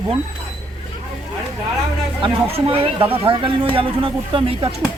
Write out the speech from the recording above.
বোন, আমি সবসময় দাদা থাকাকালীন ওই আলোচনা করতাম, এই কাজ করতাম।